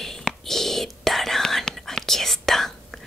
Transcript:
Y tarán, aquí está.